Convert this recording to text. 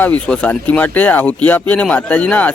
વિશ્વ શાંતિ માટે આહુતિ આપી અને માતાજીના.